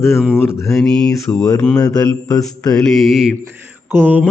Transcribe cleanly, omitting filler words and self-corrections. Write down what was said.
മൂർധനി സുവർണതൽപസ്ഥലേ.